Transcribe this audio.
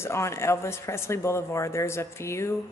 On Elvis Presley Boulevard, there's a few.